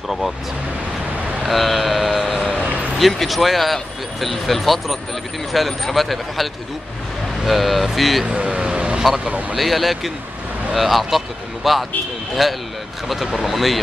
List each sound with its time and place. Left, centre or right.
1.4 s a sound: centre
3.0 s speech: centre
8.3 s vehicle: right
9.6 s speech: centre